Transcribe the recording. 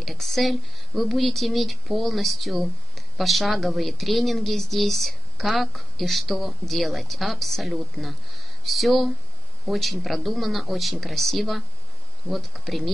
Excel. Вы будете иметь полностью пошаговые тренинги здесь, как и что делать. Абсолютно. Все очень продумано, очень красиво. Вот, к примеру.